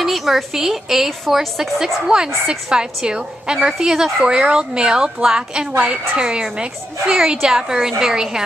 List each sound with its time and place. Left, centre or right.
0.0 s a woman's voice: centre